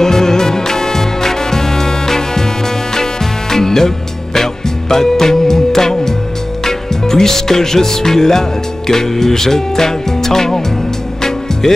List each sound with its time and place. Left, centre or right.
0.0 s music: centre
6.6 s speech: centre